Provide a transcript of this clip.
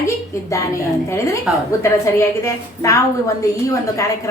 ಇದ್ದಾನೆ ಅಂತ ಹೇಳಿದ್ರೆ ಉತ್ತರ ಸರಿಯಾಗಿದೆ. ತಾವು ಈ ಒಂದು ಕಾರ್ಯಕ್ರಮ.